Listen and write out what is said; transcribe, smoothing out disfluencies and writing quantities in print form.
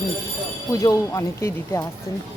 পুজোও অনেকেই দিতে আসছেন।